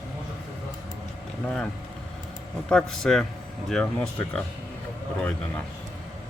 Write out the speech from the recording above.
Вставляємо. Отак все. Діагностика пройдена.